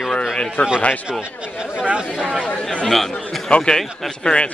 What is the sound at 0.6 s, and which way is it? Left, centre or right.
Speech, left.